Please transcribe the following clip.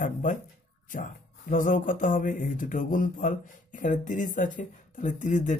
1/4। লসাগু কত হবে? এই দুটো গুণফল, এখানে 30 আছে, তাহলে 30 দিয়ে।